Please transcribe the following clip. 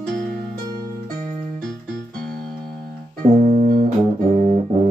(no speech)